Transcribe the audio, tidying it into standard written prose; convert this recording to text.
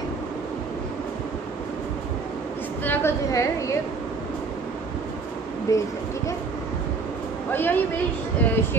इस तरह का जो है ये बेस है, ठीक है। और यार ये मेरी।